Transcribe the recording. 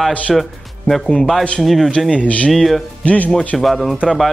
Baixa, né, com baixo nível de energia, desmotivada no trabalho.